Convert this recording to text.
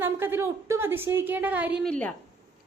നമുക്കതിൽ ഒട്ടും അതിശയിക്കേണ്ട കാര്യമില്ല.